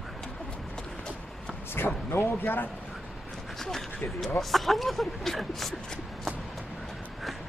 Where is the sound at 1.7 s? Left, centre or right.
Left.